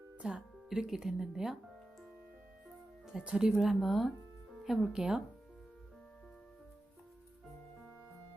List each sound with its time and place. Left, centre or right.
0.2 s speech: centre
3.2 s speech: right
3.6 s speech: centre
4.6 s speech: centre